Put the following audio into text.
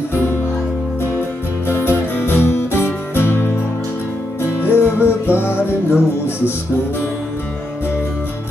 Everybody knows the score.